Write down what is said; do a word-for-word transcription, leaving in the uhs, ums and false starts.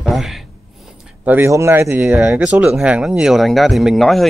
À, tại vì hôm nay thì cái số lượng hàng nó nhiều, thành ra thì mình nói hơi.